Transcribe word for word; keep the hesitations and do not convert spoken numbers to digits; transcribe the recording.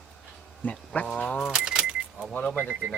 เนี่ยแป๊บ อ๋อ อ๋อเพราะแล้วมันจะติด